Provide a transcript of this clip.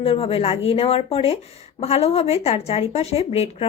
সুন্দরভাবে লাগিয়ে নেওয়ার পরে ভালোভাবে তার চারিপাশে ব্রেড।